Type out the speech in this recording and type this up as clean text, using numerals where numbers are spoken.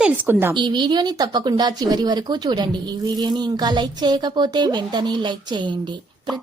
తెలుసుకుందాం. ఈ వీడియోని తప్పకుండా చివరి వరకు చూడండి. ఈ వీడియోని ఇంకా లైక్ చేయకపోతే వెంటనే లైక్ చేయండి.